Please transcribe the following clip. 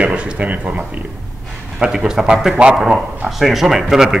Sistema informativo. Infatti questa parte qua però ha senso metterla perché